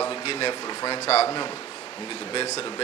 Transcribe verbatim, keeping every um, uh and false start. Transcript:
We getting that for the franchise members. We get the best of the best.